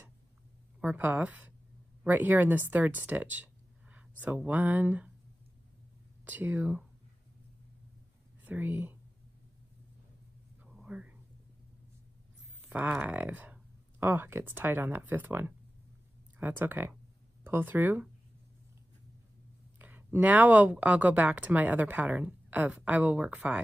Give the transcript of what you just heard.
or puff right here in this third stitch. So 1, 2, 3, 4, 5. Oh, it gets tight on that fifth one. That's okay. Pull through. Now I'll go back to my other pattern of I will work 5.